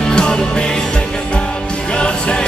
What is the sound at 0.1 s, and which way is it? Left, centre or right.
Music, centre.